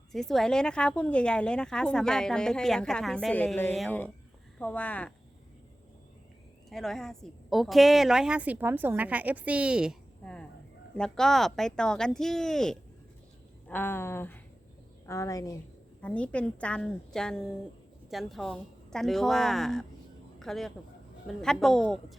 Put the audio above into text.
สวยๆเลยนะคะพุ่มใหญ่ๆเลยนะคะ สามารถนำไปเปลี่ยนกระถางได้แล้ว เพราะว่าให้150 โอเค150พร้อมส่งนะคะ FC ค่ะ แล้วก็ไปต่อกันที่ เอาอะไรเนี่ย อันนี้เป็นจัน จันทอง จันทอง หรือว่าเขาเรียกมัน พัดโบก